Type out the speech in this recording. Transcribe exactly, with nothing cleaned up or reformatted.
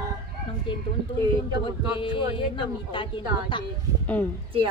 Nông tiền tuấn tuấn tuấn tuấn nó mì ta tiền tuấn ta. Ừ.